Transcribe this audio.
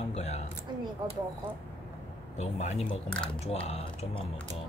한 거야. 아니, 이거 먹어. 너무 많이 먹으면 안 좋아. 좀만 먹어.